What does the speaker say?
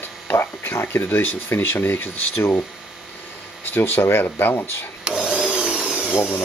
But can't get a decent finish on here because it's still so out of balance. Wobbling.